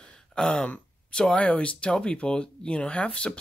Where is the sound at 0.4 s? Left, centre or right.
Centre.